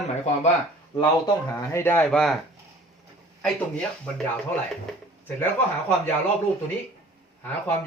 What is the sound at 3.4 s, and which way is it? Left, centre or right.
Speech, centre.